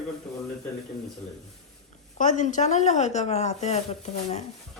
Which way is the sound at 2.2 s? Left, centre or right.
Left.